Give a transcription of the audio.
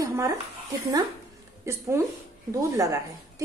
हमारा कितना स्पून दूध लगा है।